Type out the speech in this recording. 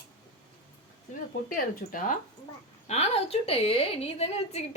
பொட்டு யார் வச்சுட்டா? நானும் வச்சுட்டேன். நீ தானே வச்சுக்கிட்ட.